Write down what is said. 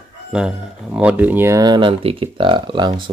Nah, modenya nanti kita langsung.